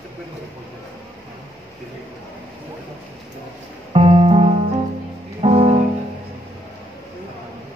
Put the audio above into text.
(no speech)